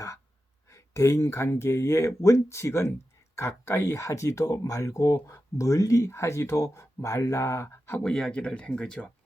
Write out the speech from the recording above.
대인관계의 원칙은 가까이 하지도 말고 멀리 하지도 말라 하고 이야기를 한 거죠.